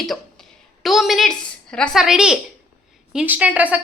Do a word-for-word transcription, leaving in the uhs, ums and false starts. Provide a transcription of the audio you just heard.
Two minutes ರಸ ready, instant ರಸ.